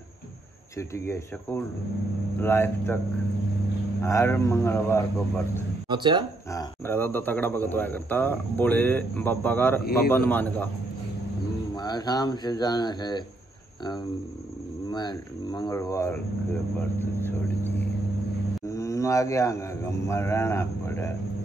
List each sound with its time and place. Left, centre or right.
0.7 s speech: centre
4.0 s speech: centre
5.9 s speech: centre
6.5 s a man's voice: centre
11.7 s speech: centre
14.9 s speech: centre